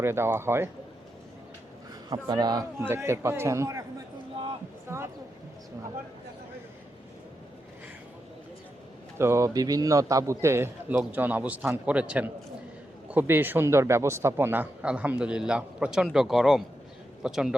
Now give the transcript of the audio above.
দেওয়া হয়। আপনারা দেখতে পাচ্ছেন। তো বিভিন্ন তাঁবুতে লোকজন অবস্থান করেছেন। খুবই সুন্দর ব্যবস্থাপনা, আলহামদুলিল্লাহ। প্রচণ্ড গরম, প্রচণ্ড।